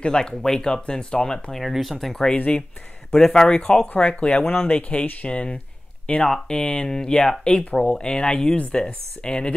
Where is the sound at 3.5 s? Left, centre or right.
Left.